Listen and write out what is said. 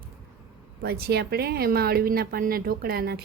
પછી આપણે એમાં અળવીના પાનના ઢોકળા નાખી.